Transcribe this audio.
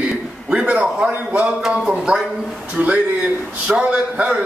We bid a hearty welcome from Brighton to Lady Charlotte Harris.